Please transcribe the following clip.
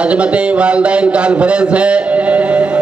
अज़मत वालिदैन कॉन्फ्रेंस है।